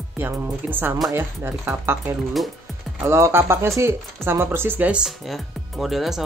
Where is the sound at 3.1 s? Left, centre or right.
Right.